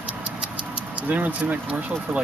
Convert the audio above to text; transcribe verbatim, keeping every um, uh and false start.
Has anyone seen that commercial for like?